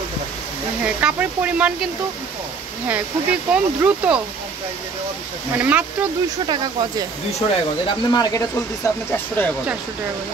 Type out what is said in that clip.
হ্যাঁ, কাপড়ের পরিমাণ কিন্তু হ্যাঁ খুবই কম, দ্রুত, মানে মাত্র 200 টাকা গজে। 200 টাকা গজ। এটা আপনি মার্কেটে চলতেছে আপনি 400 টাকা গজ। 400 টাকা গজে।